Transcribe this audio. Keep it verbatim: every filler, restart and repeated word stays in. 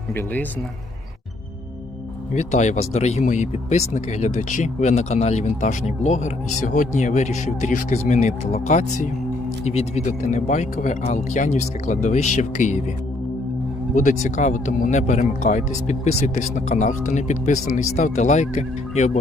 Білизна. Вітаю вас, дорогі мої підписники, глядачі. Ви на каналі Вінтажний Блогер, і сьогодні я вирішив трішки змінити локацію і відвідати не Байкове, а Лук'янівське кладовище в Києві. Буде цікаво, тому не перемикайтесь, підписуйтесь на канал, хто не підписаний, ставте лайки і обов'язково.